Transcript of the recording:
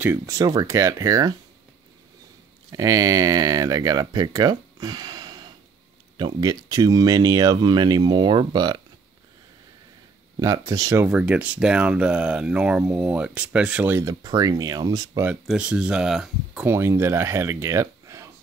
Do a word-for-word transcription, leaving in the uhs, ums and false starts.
YouTube, Silvercat here. And I got a pickup. Don't get too many of them anymore, but not the silver gets down to normal, especially the premiums. But this is a coin that I had to get.